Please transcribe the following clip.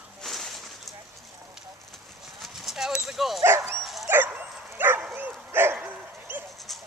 That was the goal.